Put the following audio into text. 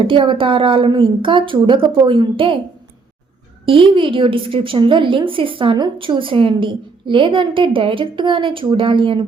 అవతారాలను ఇంకా చూడకపోయుంటే ఈ వీడియో డిస్క్రిప్షన్లో లింక్స్ ఇస్తాను, చూసేయండి. లేదంటే డైరెక్ట్గానే చూడాలి.